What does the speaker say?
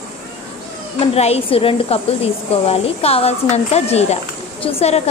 మన రైస్ 2 కప్పులు తీసుకోవాలి. కావాల్సినంత జీరా. చూసారా?